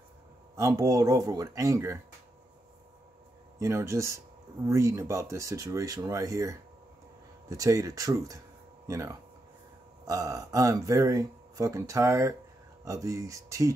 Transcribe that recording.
I'm boiled over with anger, you know, just reading about this situation right here. To tell you the truth, you know, I'm very fucking tired of these teachers.